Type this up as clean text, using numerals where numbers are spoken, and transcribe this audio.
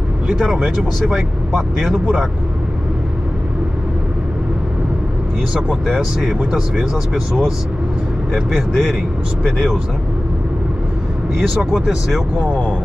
Literalmente você vai bater no buraco. E isso acontece muitas vezes, as pessoas perderem os pneus, né? E isso aconteceu com